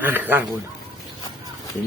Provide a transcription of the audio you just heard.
Karpun.